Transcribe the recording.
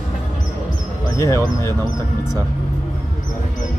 Pa je, odmah jedna utakmica.